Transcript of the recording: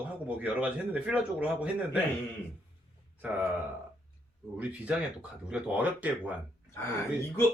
하고 뭐 여러 가지 했는데 필라 쪽으로 하고 했는데 자, 우리 비장의 또 카드 우리가 또 어렵게 구한 아, 이거.